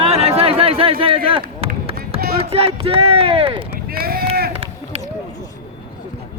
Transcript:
Nice nice nice nice nice. 옳지, 옳지.